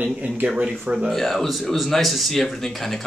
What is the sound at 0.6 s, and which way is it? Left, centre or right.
Speech, right.